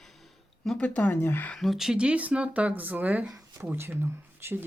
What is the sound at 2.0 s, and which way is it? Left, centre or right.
Speech, right.